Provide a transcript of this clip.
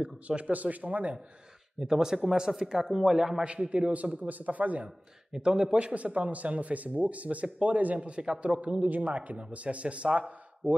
São as pessoas que estão lá dentro. Então você começa a ficar com um olhar mais criterioso sobre o que você está fazendo. Então depois que você está anunciando no Facebook, se você, por exemplo, ficar trocando de máquina, você acessar